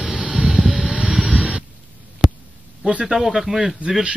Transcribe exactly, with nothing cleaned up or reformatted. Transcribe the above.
После того, как мы завершили